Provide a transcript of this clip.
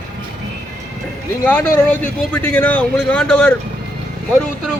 நீங்க ஆண்டவரை நோக்கி கூப்பிட்டீங்கன்னா உங்களுக்கு ஆண்டவர் மறு உத்தரவு.